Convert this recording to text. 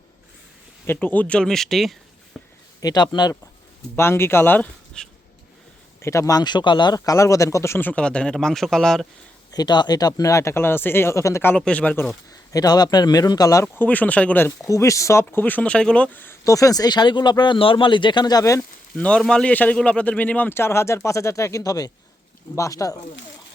একটু উজ্জ্বল মিষ্টি, এটা আপনার বাঙ্গি কালার, এটা মাংস কালার। কালারগুলো দেখেন কত সুন্দর সুন্দর কালার দেখেন, এটা মাংস কালার, এটা এটা আপনার একটা কালার আছে, এই ওখান থেকে কালো পেস্ট বার করো। এটা হবে আপনার মেরুন কালার। খুবই সুন্দর শাড়িগুলো দেখেন, খুবই সফট, খুবই সুন্দর শাড়িগুলো। তো ফ্রেন্ডস, এই শাড়িগুলো আপনারা নর্মালি যেখানে যাবেন, নর্মালি এই শাড়িগুলো আপনাদের মিনিমাম 4000 5000 টাকা কিনতে হবে। বাসটা।